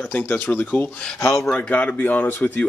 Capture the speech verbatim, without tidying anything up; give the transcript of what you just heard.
I think that's really cool. However, I gotta be honest with you,